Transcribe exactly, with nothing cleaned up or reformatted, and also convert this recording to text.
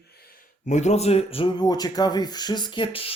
Moi drodzy, żeby było ciekawiej, wszystkie trzy.